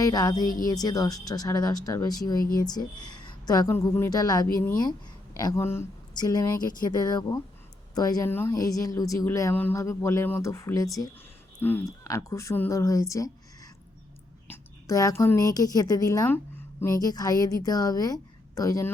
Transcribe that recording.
রাত হয়ে গিয়েছে, 10টা 10:30টার বেশি হয়ে গিয়েছে। তো এখন ঘুগনিটা লাবিয়ে নিয়ে এখন ছেলে মেয়েকে খেতে দেবো। তো এই জন্য এই যে লুচিগুলো এমনভাবে বলের মতো ফুলেছে, আর খুব সুন্দর হয়েছে। তো এখন মেয়েকে খেতে দিলাম, মেয়েকে খাইয়ে দিতে হবে। তো ওই জন্য।